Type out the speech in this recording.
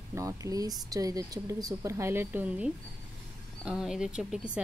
Not least ఇది వచ్చేప్పటికి super highlight ఉంది. ఇది వచ్చేప్పటికి.